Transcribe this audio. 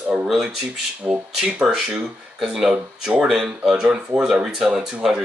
A really cheap, well, cheaper shoe, because you know Jordan 4s are retailing $200.